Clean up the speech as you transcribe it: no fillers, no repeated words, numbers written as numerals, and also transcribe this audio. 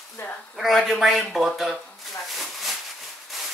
Da. Roade mai în botă. Îmi place.